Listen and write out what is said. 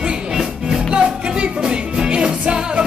Real love can be from the inside.